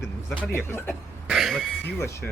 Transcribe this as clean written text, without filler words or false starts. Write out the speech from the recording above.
Ну, взагалі якось вона ціла ще.